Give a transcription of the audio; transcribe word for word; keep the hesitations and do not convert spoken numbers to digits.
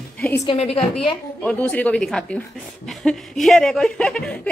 इसके में भी कर दिए और दूसरी को भी दिखाती हूँ। ये देखो।